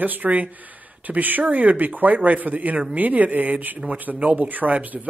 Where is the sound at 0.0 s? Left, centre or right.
Right.